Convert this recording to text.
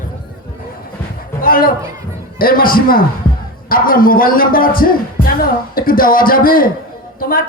বলো। এ মাসিমা, আপনার মোবাইল নাম্বার আছে? জানো। একটু দেওয়া যাবে? তোমার।